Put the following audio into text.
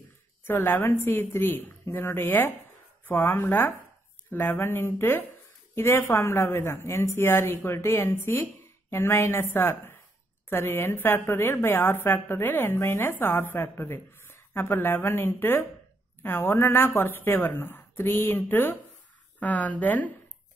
So 11C3 இதனுடைய formula 11 into இதே ஃபார்முலாவே தான், nCr equal to nC n minus r, sorry, n factorial by r factorial n minus r factorial. அப்போ 11 into ஒன்றுனா குறைச்சிட்டே வரணும், 3 into then.